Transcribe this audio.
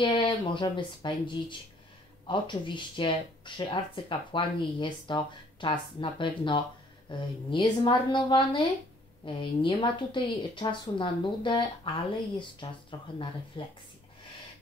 Możemy spędzić oczywiście przy arcykapłanie, jest to czas na pewno niezmarnowany. Nie ma tutaj czasu na nudę, ale jest czas trochę na refleksję.